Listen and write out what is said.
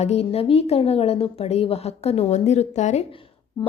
ನವೀಕರಣಗಳನ್ನು ಪಡೆಯುವ ಹಕ್ಕನ್ನು ಹೊಂದಿರುತ್ತಾರೆ.